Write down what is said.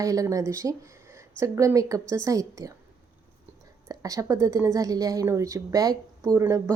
आहे लग्ना दिवशी सगळं मेकअपचं साहित्य. तर अशा पद्धतीने झालेली आहे नवरीची बॅग पूर्ण.